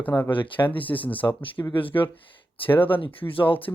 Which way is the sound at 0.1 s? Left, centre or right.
Left.